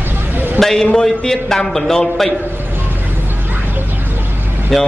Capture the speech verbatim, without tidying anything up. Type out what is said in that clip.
ដីមួយទៀតដាំបណ្ដូលពេជ្រ។